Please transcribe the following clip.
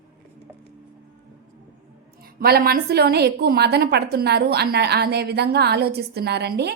వాళ్ళ మనసులోనే ఎక్కువ మదన పడుతున్నారు అనే విధంగా ఆలోచిస్తున్నారండి.